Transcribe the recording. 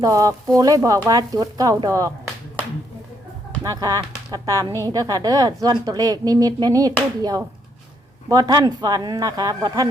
ดอกปูเลยบอกว่าจุดเก้าดอก นะคะก็ตามนี้เด้อค่ะเด้อส่วนตัวเลขนิมิตแม่นี่ตัวเดียว บ่ท่านฝันนะคะบ่ท่าน